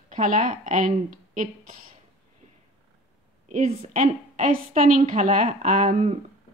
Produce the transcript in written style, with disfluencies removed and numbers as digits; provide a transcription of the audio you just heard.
color, and it is a stunning color.